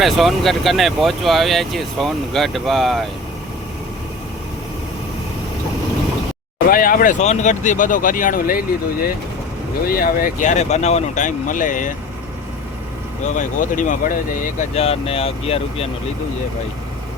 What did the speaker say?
સોનગઢ કને પહોંચવા આવ્યા છીએ. સોનગઢ ભાઈ. ભાઈ, આપણે સોનગઢથી બધું કરિયાણું લઈ લીધું છે. જોઈએ હવે ક્યારે બનાવવાનો ટાઈમ મળે. તો ભાઈ, કોથળીમાં પડે છે, 1011 રૂપિયાનું લીધું છે ભાઈ.